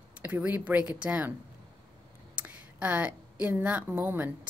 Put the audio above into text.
If you really break it down, in that moment,